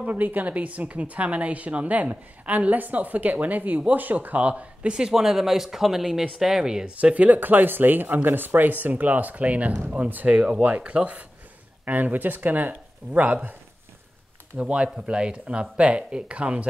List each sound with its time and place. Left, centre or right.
0.0 s a woman's voice: right; by 6.9 s centre
7.0 s a woman's voice: right
14.6 s speech: centre